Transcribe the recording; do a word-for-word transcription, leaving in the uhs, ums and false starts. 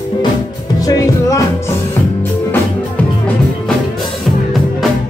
Change the locks.